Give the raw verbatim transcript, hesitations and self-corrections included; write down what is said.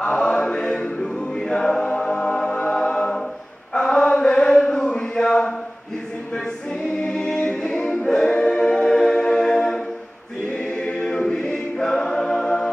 Alleluia, Alleluia, he's interceding there till he comes.